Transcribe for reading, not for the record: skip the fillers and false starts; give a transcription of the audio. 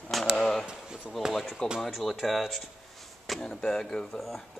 With a little electrical module attached and a bag of